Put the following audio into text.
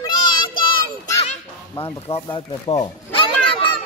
បានប្រកបដោយព្រះពរ។